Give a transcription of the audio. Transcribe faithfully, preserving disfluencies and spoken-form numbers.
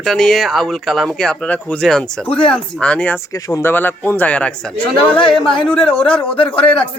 এটা নিয়ে আবুল কালামকে আপনারা খুঁজে আনছেন? খুঁজে আনছি। আনি আজকে সন্ধ্যাবেলা কোন জায়গায় রাখছেন? সন্ধ্যাবেলা এই মাহিনুরের ওরার ওদের ঘরে রাখছি।